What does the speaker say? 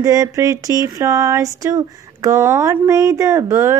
The pretty flowers too. God made the birds.